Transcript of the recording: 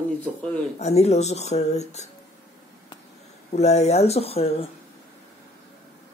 אני זוכרת. אני לא זוכרת. אולי אייל זוכר.